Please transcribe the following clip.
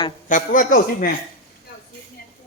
ครับ เพราะว่า 90 แม่